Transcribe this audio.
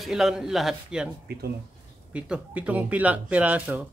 Ilan lahat yan? Pito na. Pito. Pitong piraso.